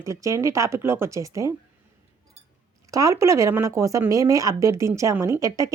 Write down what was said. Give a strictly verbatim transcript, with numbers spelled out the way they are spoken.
Click చేయండి. టాపిక్లోకి వచ్చేస్తే, కాల్పుల విరమణ కోసం మేమే అభ్యర్థించామని ఎట్టకే.